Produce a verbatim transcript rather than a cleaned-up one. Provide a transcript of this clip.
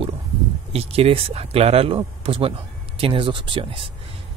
Y quieres aclararlo, pues bueno, tienes dos opciones.